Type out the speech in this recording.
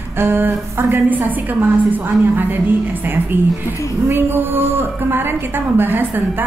Organisasi kemahasiswaan yang ada di STFI. Minggu kemarin kita membahas tentang